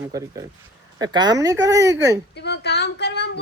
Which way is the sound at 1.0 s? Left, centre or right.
Centre.